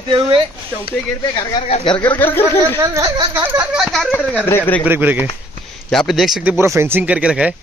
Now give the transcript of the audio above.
हुए चौथे गियर पे घर घर घर घर घर घर घर घर घर घर घर। Break break break break. यहाँ पे देख सकते हैं, पूरा फेंसिंग करके रखा है।